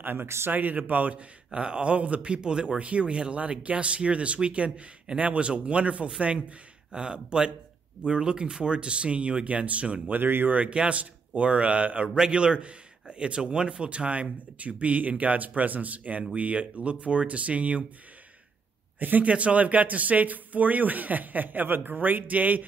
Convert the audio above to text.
I'm excited about all the people that were here. We had a lot of guests here this weekend, and that was a wonderful thing. But we're looking forward to seeing you again soon. Whether you're a guest or a regular, it's a wonderful time to be in God's presence, and we look forward to seeing you. I think that's all I've got to say for you. Have a great day.